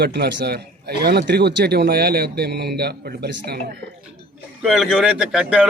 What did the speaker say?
కట్టున్నారు sir, ఏమైనా తిరిగి వచ్చేటివి ఉన్నాయా లేకపోతే ఏమైనా ఉందా వాటి పరిస్థితి ఏమన్నా? వీళ్ళకి ఎవరైతే కట్టారో.